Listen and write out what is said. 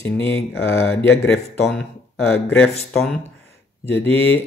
Sini dia gravestone. Jadi.